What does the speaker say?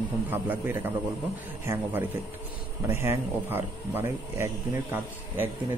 ঘুম ভাব লাগবে, এটাকে আমরা বলবো হ্যাংওভার ইফেক্ট। মানে হ্যাং ওভার মানে একদিনের কাজ, একদিনের।